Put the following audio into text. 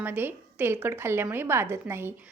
तेलकट खाल्ल्यामुळे बाधत नाही.